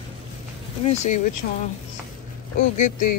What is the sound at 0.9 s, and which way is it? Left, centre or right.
Speech, left.